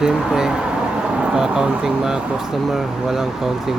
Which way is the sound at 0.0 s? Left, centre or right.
Centre.